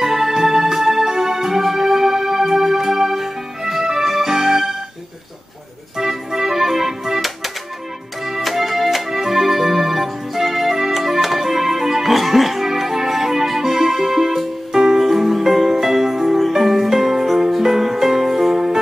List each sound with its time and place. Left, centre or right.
0.0 s music: centre
5.9 s music: centre
8.3 s music: centre
14.7 s music: centre
15.0 s music: centre